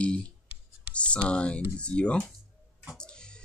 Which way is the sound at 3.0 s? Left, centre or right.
Centre.